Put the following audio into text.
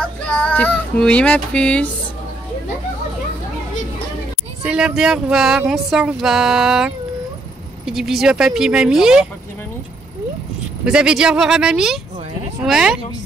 Oui, ma puce. C'est l'heure des au revoir, on s'en va. Fais des bisous à papy et mamie. Vous avez dit au revoir à mamie? Ouais.